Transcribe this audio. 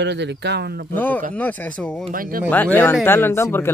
Pero es delicado, no puedo tocar. No, no es eso, vos. Va, levantarlo entonces porque.